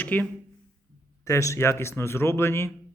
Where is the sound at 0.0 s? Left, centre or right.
Left.